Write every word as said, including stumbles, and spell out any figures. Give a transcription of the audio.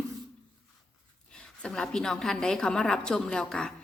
สำหรับพี่น้องท่านใดเข้ามารับชมแล้วกะ